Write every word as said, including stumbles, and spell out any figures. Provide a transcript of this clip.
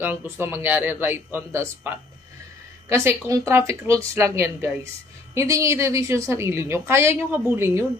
Ang gusto mangyari right on the spot. Kasi kung traffic rules lang yan, guys, hindi nyo i-risk yung sarili nyo. Kaya nyo habulin yun.